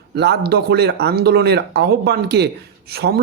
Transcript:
রাত দখলের আন্দোলনের আহ্বানকে।